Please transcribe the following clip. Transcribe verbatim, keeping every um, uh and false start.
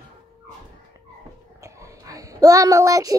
Well, I'm Alexa.